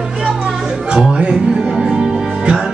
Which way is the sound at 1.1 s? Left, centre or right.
Centre.